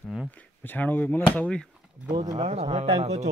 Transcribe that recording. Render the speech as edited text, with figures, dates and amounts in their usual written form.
पछाणोगे मला सबरी? 2 दिन लाना टैंको।